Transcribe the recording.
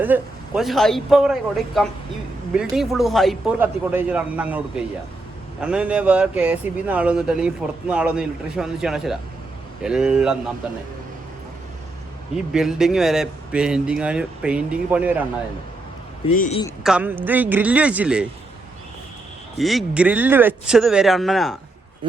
അത് കുറച്ച് high power ആയിക്കോട്ടെ, ഈ building full high power കത്തിക്കോട്ടെ വെച്ചിട്ട് അണ്ണൻ അങ്ങനെ കൊടുക്കുക ചെയ്യുക. അണ്ണനെ വേറെ KSEB ആൾ വന്നിട്ട് അല്ലെങ്കിൽ പുറത്തുനിന്ന് ആളൊന്നും ഇലക്ട്രീഷ്യൻ വന്ന് ചെയ്യണ ശരിയാ, എല്ലാം നാം തന്നെ. ഈ ബിൽഡിങ് വരെ പെയിൻറ്റിങ് പണി വരെ അണ്ണായിരുന്നു. ഇത് ഈ ഗ്രില്ല് വെച്ചില്ലേ, ഈ ഗ്രില്ല് വെച്ചത് വരെ അണ്ണനാ.